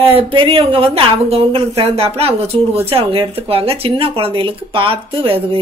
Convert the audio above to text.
பெரியவங்க வந்து அவங்கவுங்களுக்கு தகுந்தாப்புல அவங்க சூடு வச்சு அவங்க எடுத்துக்குவாங்க. சின்ன குழந்தைகளுக்கு பார்த்து.